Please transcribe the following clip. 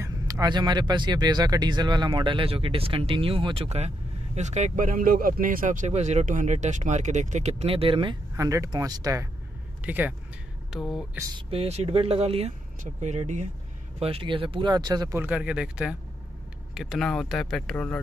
आज हमारे पास ये ब्रेजा का डीजल वाला मॉडल है जो कि डिसकंटिन्यू हो चुका है। इसका एक बार हम लोग अपने हिसाब से एक बार 0 to 100 test मार के देखते हैं कितने देर में 100 पहुंचता है। ठीक है, तो इस पर सीट बेल्ट लगा लिया, सब कोई रेडी है। फर्स्ट गियर से पूरा अच्छा से पुल करके देखते हैं कितना होता है पेट्रोल और।